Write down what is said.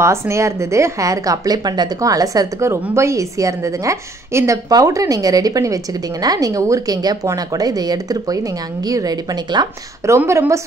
வாசனையாக இருந்தது. ஹேருக்கு அப்ளை பண்ணுறதுக்கும் அலசுறதுக்கும் ரொம்ப ஈஸியாக இருந்ததுங்க. இந்த பவுடரை நீங்கள் ரெடி பண்ணி வச்சுக்கிட்டிங்கன்னா நீங்கள் ஊருக்கு எங்கேயா போனால் கூட இதை எடுத்துகிட்டு போய் நீங்கள் அங்கேயும் ரெடி பண்ணிக்கலாம். ரொம்ப ரொம்ப.